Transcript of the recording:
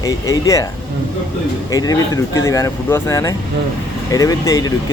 এইটার ভিতরে ঢুকিয়ে দিবে, মানে ফুটো আছে না, এইটার ভিতরে এইটা ঢুকিয়ে।